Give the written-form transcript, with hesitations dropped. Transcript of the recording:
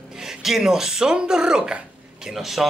Que no son dos rocas, que no son.